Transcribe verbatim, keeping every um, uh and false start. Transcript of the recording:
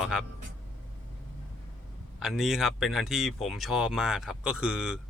ครับ อันนี้ครับเป็นอันที่ผมชอบมากครับก็คือ